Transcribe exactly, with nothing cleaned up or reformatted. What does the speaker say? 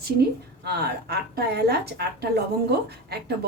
চিনি আর আটটা এলাচ, আটটা লবঙ্গ, একটা।